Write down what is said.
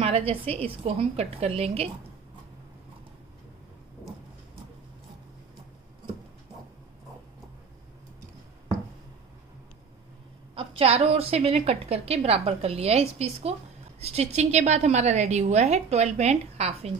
हमारा जैसे इसको हम कट कर लेंगे। अब चारों ओर से मैंने कट करके बराबर कर लिया है इस पीस को। स्टिचिंग के बाद हमारा रेडी हुआ है 12.5 इंच।